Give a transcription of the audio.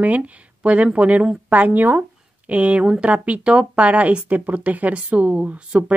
Pueden poner un paño, un trapito para proteger su